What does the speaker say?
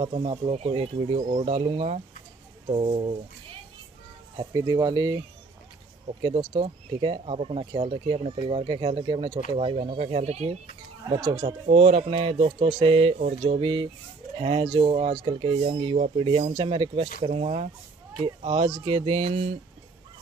तो मैं आप लोगों को एक वीडियो और डालूँगा। तो हैप्पी दिवाली। ओके दोस्तों, ठीक है, आप अपना ख्याल रखिए, अपने परिवार का ख्याल रखिए, अपने छोटे भाई बहनों का ख्याल रखिए, बच्चों के साथ, और अपने दोस्तों से और जो भी हैं जो आजकल के यंग युवा पीढ़ी है उनसे मैं रिक्वेस्ट करूँगा कि आज के दिन।